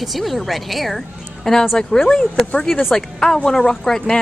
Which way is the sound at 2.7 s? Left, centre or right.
Centre.